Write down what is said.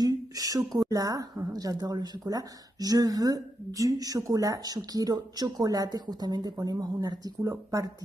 Chocolat, j'adore le chocolat. Je veux du chocolat, yo quiero chocolate, justamente ponemos un artículo.